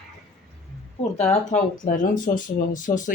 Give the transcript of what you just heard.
Burada tavukların sosu.